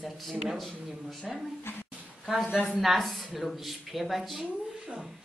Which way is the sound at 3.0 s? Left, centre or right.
Centre.